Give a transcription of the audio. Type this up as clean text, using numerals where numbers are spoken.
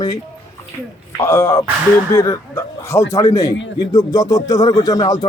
আমি বিএনপির হাল ছাড়ি নেই, কিন্তু যত অত্যাচার করছে আমি হাল ছাড়ি।